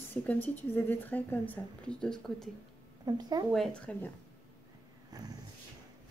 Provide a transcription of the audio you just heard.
C'est comme si tu faisais des traits comme ça, plus de ce côté. Comme ça? Ouais, très bien.